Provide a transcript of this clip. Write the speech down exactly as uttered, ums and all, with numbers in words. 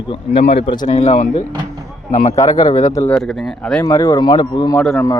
இந்த மாதிரி பிரச்சனைகள்லாம் வந்து நம்ம கறக்கிற விதத்தில் தான் இருக்குதுங்க. அதே மாதிரி ஒரு மாடு புது மாடு நம்ம.